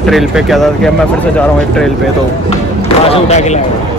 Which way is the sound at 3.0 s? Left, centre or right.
Left.